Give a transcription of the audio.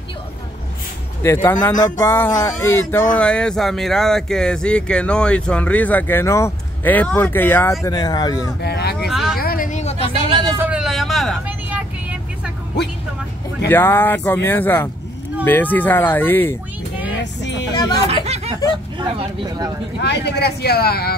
Te están dando paja y toda esa mirada que decís que no y sonrisa que no, es porque ya tenés a alguien. ¿Verdad que sí? Yo le digo también. ¿Está hablando sobre la llamada? No me digas que ya empieza con síntomas. Ya comienza. Bessie Saraí. Bessie. Ay, desgraciada.